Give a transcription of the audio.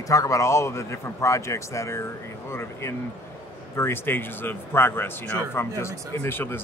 Talk about all of the different projects that are sort of in various stages of progress, you know, from just initial design.